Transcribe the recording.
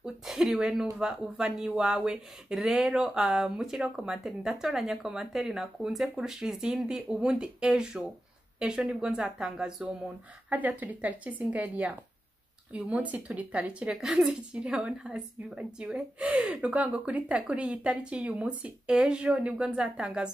Utiriwe nuva uva n'iwawe. Rero mushyiraho commentaire, ndatoranya commentaire nakunze kurusha izindi, ubundi ejo nibwo nzatangaza uwo muntu. Harya turi tariki zingahe ya uyu munsi? Turi tariki, reka nzishyireho ntazibagiwe. Ni ukuvuga ngo kuri iyi tariki y'uyu munsi, ejo nibwo nzatangaza.